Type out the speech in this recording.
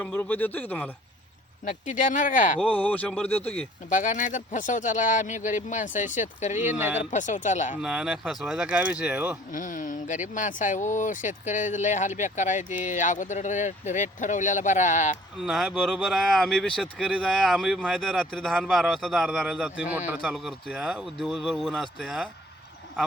100 रुपये देतो की तुम्हाला. नक्की देणार का? हो, 100 देतो की. बघा, नाही तर फसवचाला. आम्ही गरीब माणसं आहे, शेतकरी, नाही तर फसवचाला. नाही, फसवायचा काय विषय आहे हो? गरीब माणसं आहे हो, शेतकरी लय हाल बेकार आहे ते. अगोदर रेट ठरवलेला बरा. नाही, बरोबर आहे. आम्ही बी शेतकरीच आहे. आम्ही बी माहिती आहे, रात्री 10 आणि 12 वाजता दार दारायला जातोय, मोटर चालू करतोय, हा. दिवसभर ऊन असते हा.